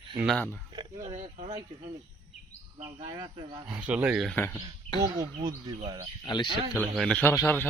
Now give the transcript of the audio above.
না না, আসলে কোকো বুদ্ধি বাড়া। আলিশ ঠেলে হয় না। সরা সরা।